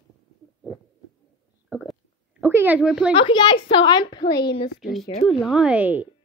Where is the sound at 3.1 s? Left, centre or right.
Centre.